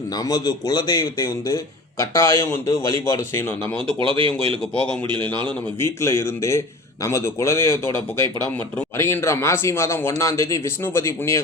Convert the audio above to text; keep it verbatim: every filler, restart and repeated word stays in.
நமது குலதெய்வத்தை வந்து கட்டாயம் வந்து வழிபாடு செய்யணும். நம்ம வந்து குலதெய்வம் கோயிலுக்கு போக முடியலைனாலும் நம்ம வீட்டில் இருந்தே நமது குலதெய்வத்தோட புகைப்படம் மற்றும் வருகின்ற மாசி மாதம் ஒன்றாம் தேதி விஷ்ணுபதி புண்ணிய.